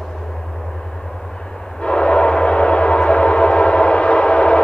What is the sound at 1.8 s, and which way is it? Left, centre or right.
Train, left.